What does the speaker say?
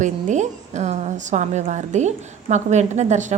అయిపోయింది స్వామివారిది. మాకు వెంటనే దర్శనం.